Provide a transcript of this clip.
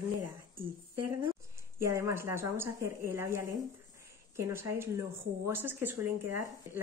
Ternera y cerdo. Y además las vamos a hacer en la olla lenta, que no sabéis lo jugosas que suelen quedar.